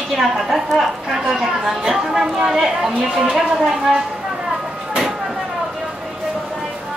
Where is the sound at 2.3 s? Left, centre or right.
Centre.